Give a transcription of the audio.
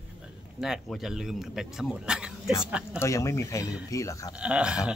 น่ากลัวจะลืมกันไปทั้งหมดแล้ว ครับก็ยังไม่มีใครลืมพี่หรอกครับนะครับ